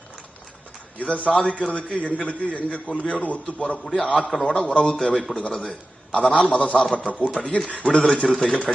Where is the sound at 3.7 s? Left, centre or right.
Centre.